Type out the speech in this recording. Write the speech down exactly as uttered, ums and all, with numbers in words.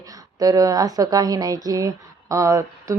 तर असं काही नाही की तुम्ही.